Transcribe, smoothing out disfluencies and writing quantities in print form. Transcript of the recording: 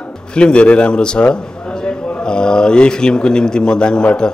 Film धेरै राम्रो छ। यही फिल्मको निम्ति म दाङबाट।